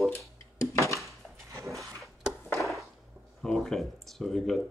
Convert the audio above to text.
Okay, so we got